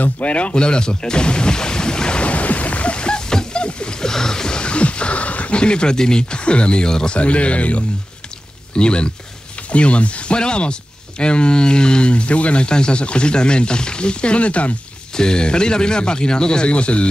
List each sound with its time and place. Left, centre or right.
0.0 s speech: left
5.6 s speech: left
7.2 s speech: left
15.1 s speech: centre